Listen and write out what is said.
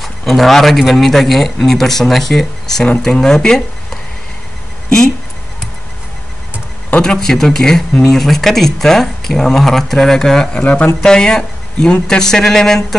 Una barra que permita que mi personaje se mantenga de pie. Y otro objeto que es mi rescatista, que vamos a arrastrar acá a la pantalla. Y un tercer elemento.